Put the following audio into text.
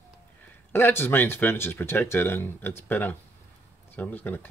And that just means furniture's protected and it's better. So I'm just going to